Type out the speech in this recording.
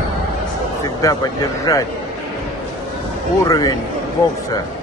Всегда поддержать уровень бокса.